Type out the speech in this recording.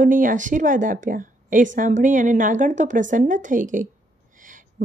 આશીર્વાદ આપ્યા. એ સાંભળી અને નાગણ તો પ્રસન્ન થઈ ગઈ.